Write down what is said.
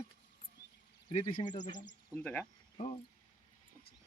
रेती सिमेंटाचं काम. तुमचं का? हो.